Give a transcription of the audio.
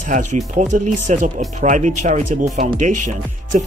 Has reportedly set up a private charitable foundation to